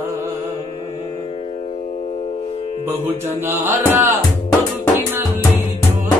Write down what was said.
ಬಹುಜನರ ಬದುಕಿನಲ್ಲಿ.